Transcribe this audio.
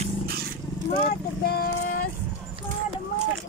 Ma the best. Ma the.